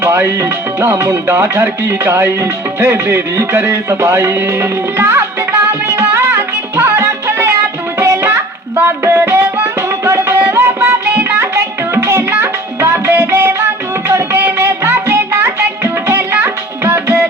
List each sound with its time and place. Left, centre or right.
0.0 s music: right
10.3 s music: right
14.1 s music: right